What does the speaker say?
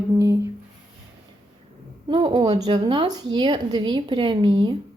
Ну, отже, в нас є дві прямі.